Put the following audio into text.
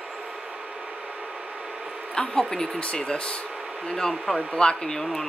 I'm hoping you can see this. I know I'm probably blocking you. I don't want